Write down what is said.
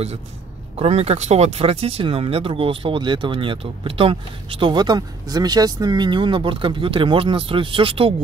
Кроме как слова «отвратительно», у меня другого слова для этого нету. При том, что в этом замечательном меню на борткомпьютере можно настроить все, что угодно.